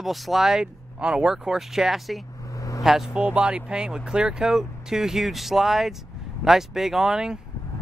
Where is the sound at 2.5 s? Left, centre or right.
Left.